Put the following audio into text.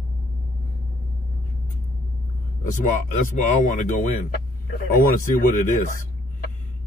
That's why I want to go in. I want to see what it is.